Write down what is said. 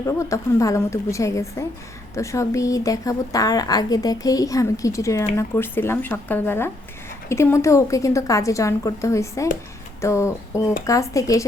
করবো তখন ভালো মতো বুঝাই গেছে। তো সবই দেখাবো, তার আগে দেখেই আমি খিচুড়ি রান্না করছিলাম সকালবেলা। ইতিমধ্যে ওকে কিন্তু কাজে জয়েন করতে হয়েছে। তো ও কাজ থেকে এসে।